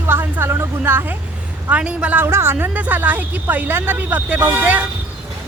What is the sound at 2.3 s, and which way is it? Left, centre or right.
Speech, right.